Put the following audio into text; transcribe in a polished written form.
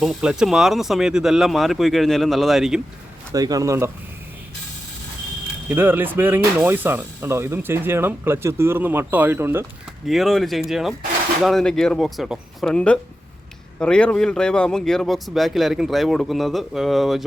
അപ്പം ക്ലച്ച് മാറുന്ന സമയത്ത് ഇതെല്ലാം മാറിപ്പോയി കഴിഞ്ഞാൽ നല്ലതായിരിക്കും. ഇതായി കാണുന്നുണ്ടോ, ഇത് release bearing noise ആണ് കണ്ടോ. ഇതും ചേഞ്ച് ചെയ്യണം. ക്ലച്ച് തീർന്ന് മട്ടമായിട്ടുണ്ട്. Gear oil change ചെയ്യണം. ഇതാണ് ഇതിന്റെ ഗിയർ ബോക്സ് കേട്ടോ. Front rear wheel drive ആകുമ്പോൾ ഗിയർ ബോക്സ് ബാക്കിലായിരിക്കും ഡ്രൈവ് കൊടുക്കുന്നത്.